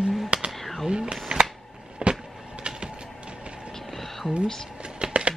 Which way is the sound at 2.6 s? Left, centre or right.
Right.